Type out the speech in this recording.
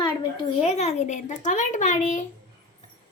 ಮಾಡಿಬಿಟ್ಟು ಹೇಗಾಗಿದೆ ಅಂತ ಕಮೆಂಟ್ ಮಾಡಿ.